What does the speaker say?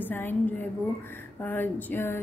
Design जो है वो।